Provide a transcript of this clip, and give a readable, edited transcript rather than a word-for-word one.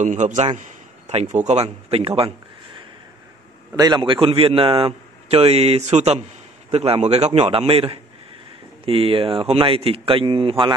Hợp Giang, thành phố Cao Bằng, tỉnh Cao Bằng. Đây là một cái khuôn viên chơi sưu tầm, tức là một cái góc nhỏ đam mê thôi. Thì hôm nay thì kênh Hoa Lan.